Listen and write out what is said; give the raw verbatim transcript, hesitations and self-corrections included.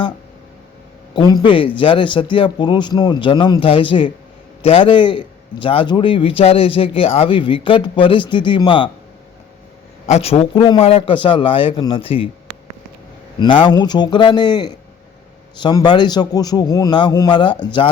કુંભે જ્યારે સત્યા પુરુષનો જન્મ થાય છે ત્યારે જાજુડી વિચારે છે કે આવી વિકટ પરિસ્થિતિમાં આ છોકરો મારા કશા લાયક નથી, ના હું છોકરાને સંભાળી શકું છું, હું ના હું મારા.